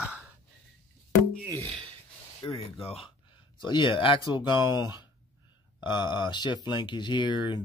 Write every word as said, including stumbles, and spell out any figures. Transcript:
Yeah, here you go. So yeah, axle gone, uh, uh, shift linkage here and